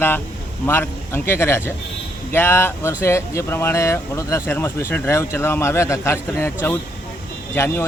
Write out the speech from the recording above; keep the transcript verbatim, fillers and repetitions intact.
માર્ગ અંકે કર્યા છે. ગયા વર્ષે જે પ્રમાણે વડોદરા શહેરમાં સ્પેશિયલ ડ્રાઈવ ચલાવવામાં આવ્યા હતા, ખાસ કરીને ચૌદ જાન્યુઆરી.